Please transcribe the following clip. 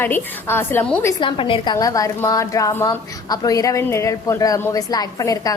சில மூவிஸ்லாம் பண்ணியிருக்காங்க. வர்மா, டிராமா, அப்புறம் இரவின் நிழல் போன்ற மூவிஸ்லாம் ஆக்ட் பண்ணியிருக்காங்க.